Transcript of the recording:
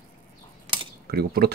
그리고 부러뜨.